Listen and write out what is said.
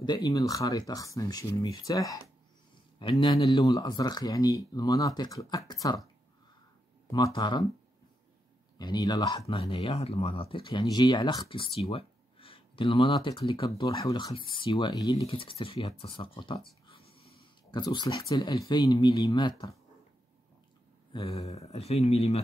دائما الخريطة خصنا نمشيو للمفتاح. عندنا هنا اللون الأزرق يعني المناطق الأكثر مطرا، يعني إلا لاحظنا هنايا هاد المناطق يعني جاية على خط الاستواء. إذن المناطق اللي كتدور حول خط الاستواء هي اللي كتكثر فيها التساقطات، كتوصل حتى ل 2000 مليمتر، 2000 مليمتر.